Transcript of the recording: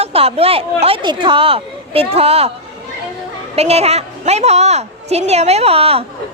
ต้องตอบด้วย โอ้ยติดคอ ติดคอ เป็นไงคะ ไม่พอ ชิ้นเดียวไม่พอ